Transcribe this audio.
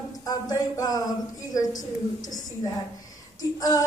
I'm very eager to see that. The